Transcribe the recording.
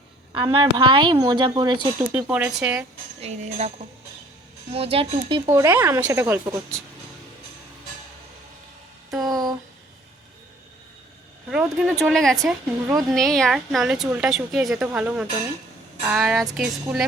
আমার ভাই মোজা পরেছে, টুপি পরেছে, এই দেখো মোজা টুপি পরে আমার সাথে গল্প করছে। তো রোদ কিন্তু চলে গেছে, রোদ নেই আর, নাহলে চুলটা শুকিয়ে যেত ভালো মতনই। আর আজকে স্কুলে।